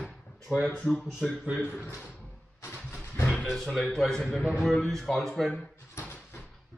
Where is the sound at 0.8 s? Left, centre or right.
Centre.